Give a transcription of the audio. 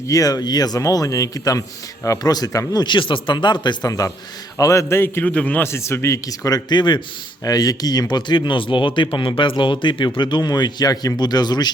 Є замовлення, які там просять там, ну, чисто стандарт та й стандарт. Але деякі люди вносять собі якісь корективи, які їм потрібно, з логотипами, без логотипів, придумують, як їм буде зручніше.